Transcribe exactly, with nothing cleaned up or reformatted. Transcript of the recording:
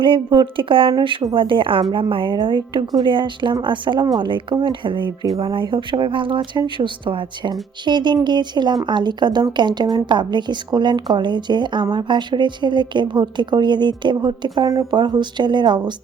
স্কুলে ভর্তি করানোর সুবাদে আমরা মায়েরাও একটু ঘুরে আসলাম। আসসালামু আলাইকুম and hello everyone, I hope সবাই ভালো আছেন, সুস্থ আছেন। সেই দিন গিয়েছিলাম Alikadam cantonment public school and কলেজে আমার ভাসুরের ছেলেকে ভর্তি করিয়ে দিতে। ভর্তি করানোর পর হোস্টেলের অবস্থা।